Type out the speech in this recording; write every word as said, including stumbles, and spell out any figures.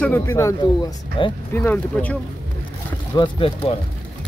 Цену пенанты у вас? А? Пенанты почем? двадцать пять пара.